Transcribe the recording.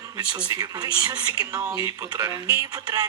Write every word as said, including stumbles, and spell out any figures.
വിശ്വസിക്കുന്നു. വിശ്വസിക്കുന്നു. ഈ പുത്രൻ ഈ പുത്രൻ.